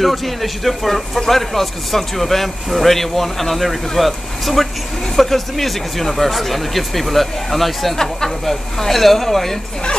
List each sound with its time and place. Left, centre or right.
0.0 s speech: centre
7.9 s speech: centre